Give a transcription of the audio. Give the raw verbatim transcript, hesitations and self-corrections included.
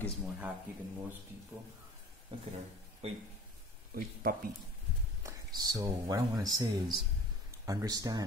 Is more happy than most people. Look at her. Wait, wait, puppy. So what I want to say is, understand.